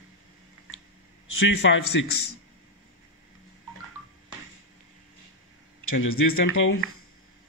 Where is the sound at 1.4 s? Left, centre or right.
Left.